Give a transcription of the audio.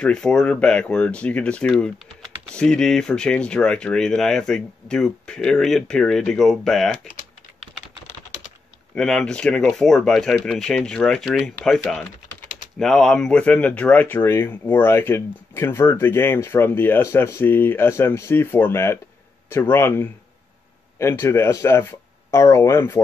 Forward or backwards. You could just do CD for change directory. Then I have to do period period to go back. Then I'm just going to go forward by typing in change directory Python. Now I'm within the directory where I could convert the games from the SFC SMC format to run into the SFROM format.